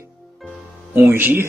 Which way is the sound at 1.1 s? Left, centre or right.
Right.